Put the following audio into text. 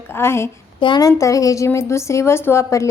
आहे. त्यानंतर हे जी मी दुसरी वस्तू वापरली.